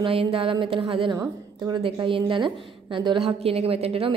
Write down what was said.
3n දාලා මෙතන හදනවා. එතකොට 2n ධන 12ක් කියන එක මෙතනට එනවා.